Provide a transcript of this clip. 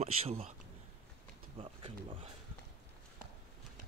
ما شاء الله تبارك الله.